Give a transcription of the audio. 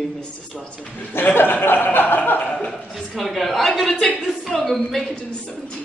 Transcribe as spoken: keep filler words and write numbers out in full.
Mister Slatter. Just kind of go, I'm going to take this song and make it into seventeen.